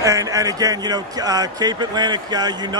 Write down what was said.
And again, you know, Cape Atlantic United.